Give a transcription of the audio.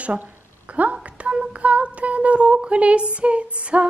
Как тонка ты, друг, лисица.